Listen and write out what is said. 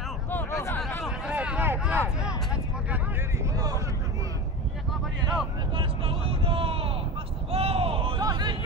Tre, tre, tre.